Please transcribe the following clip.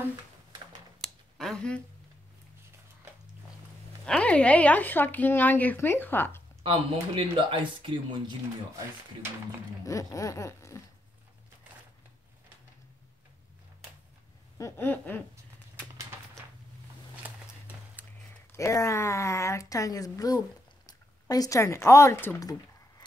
Hey, I'm sucking on your finger. Am mo hulin ɗo ice cream mo jinmi o, ice cream mo jinmi o. Yeah, my tongue is blue. It's turning all to blue.